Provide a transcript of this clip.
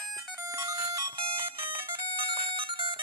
(no speech)